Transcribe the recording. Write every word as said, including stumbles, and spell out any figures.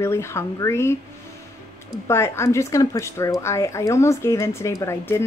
Really hungry, but I'm just gonna push through. I, I almost gave in today, but I didn't.